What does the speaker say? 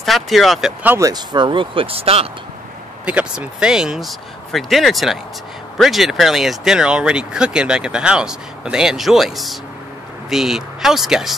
Stopped here off at Publix for a real quick stop. Pick up some things for dinner tonight. Bridget apparently has dinner already cooking back at the house with Aunt Joyce, the house guest.